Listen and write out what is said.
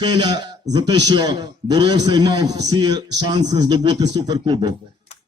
Келя за те, що боровся і мав всі шанси здобути суперкубок.